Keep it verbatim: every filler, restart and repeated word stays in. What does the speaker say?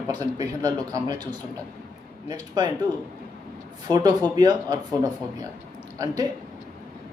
Percent పేషెంట్లలో కామన్గా చూస్తుంటాం. Next point photophobia or phonophobia అంటే.